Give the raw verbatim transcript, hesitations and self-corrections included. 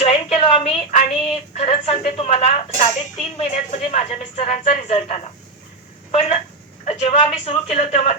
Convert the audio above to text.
Join केलो आम्ही आणि खरंच सांगते तुम्हाला, साडेतीन महिन्यात म्हणजे माझ्या मिस्टरांचा रिझल्ट आला. पण जेव्हा आम्ही सुरू केलं तेव्हा.